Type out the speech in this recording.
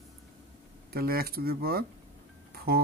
তাহলে x to the power 4।